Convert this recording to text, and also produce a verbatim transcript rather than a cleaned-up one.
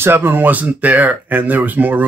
Seven wasn't there, and there was more room.